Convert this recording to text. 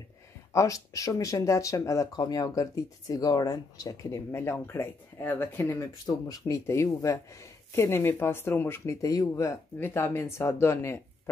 Është shumë i shëndetshëm edhe ka m'jau gërdit cigaren që keni me lon krejt. Edhe keni me pshtu mushknit e juve, keni me pastru mushknit e juve, vitamin sa doni.